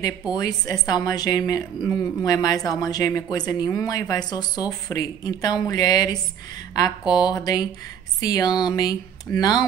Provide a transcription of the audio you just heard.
Depois, essa alma gêmea não é mais alma gêmea coisa nenhuma e vai só sofrer. Então, mulheres, acordem, se amem, não.